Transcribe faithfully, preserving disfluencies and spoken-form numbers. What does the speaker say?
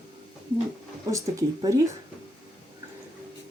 Ну, ось такий пиріг.